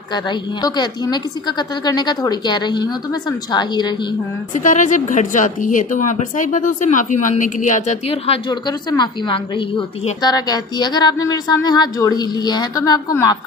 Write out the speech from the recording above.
कर रही हैं। तो कहती है मैं किसी का कत्ल करने का थोड़ी कह रही हूँ, तो मैं समझा ही रही हूँ। सितारा जब घर जाती है तो वहाँ पर साहिबा तो उसे माफी मांगने के लिए आ जाती है और हाथ जोड़कर उसे माफी मांग रही होती है। सितारा कहती है अगर आपने मेरे सामने हाथ जोड़ ही लिए हैं तो मैं आपको माफ।